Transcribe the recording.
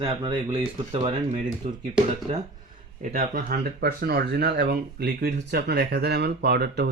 আপনারা এগুলো ইউজ করতে পারেন। মেড ইন তুর্কি প্রোডাক্টটা, এটা আপনার 100% অরিজিনাল এবং লিকুইড হচ্ছে আপনার 1000 ml, পাউডারটা।